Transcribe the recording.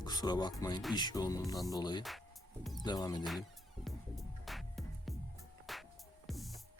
Kusura bakmayın, iş yoğunluğundan dolayı. Devam edelim.